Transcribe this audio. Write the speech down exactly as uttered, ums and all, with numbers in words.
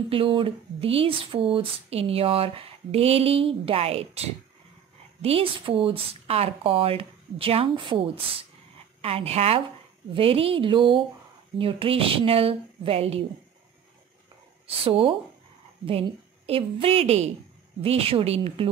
Include these foods in your daily diet. These foods are called junk foods and have very low nutritional value. So, when every day we should include